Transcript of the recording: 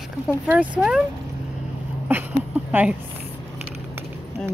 Go for a swim? Nice.